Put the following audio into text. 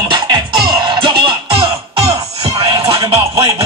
And double up. I ain't talking about Playboy.